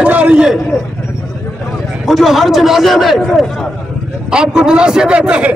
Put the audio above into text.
जा रही है, वो जो हर जनाजे में आपको दिलासे देते हैं।